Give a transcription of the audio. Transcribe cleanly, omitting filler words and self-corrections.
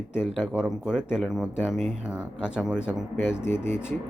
তেলটা গরম করে তেলের মধ্যে আমি কাঁচামরিচ এবং পেঁয়াজ দিয়ে দিয়েছি।